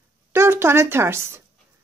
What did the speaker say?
4 tane ters.